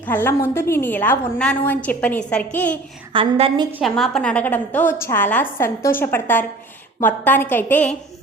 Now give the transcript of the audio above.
కళ్ళ ముందు నేను ఎలా ఉన్నాను అని చెప్పనేసరికి అందరినీ క్షమాపణ అడగడంతో చాలా సంతోషపడతారు. మొత్తానికైతే.